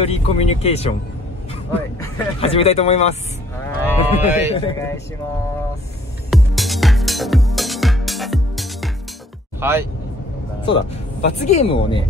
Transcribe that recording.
リーコミュニケーション、はい、始めたいと思います。はい、お願いします。はい。そうだ、罰ゲームをね。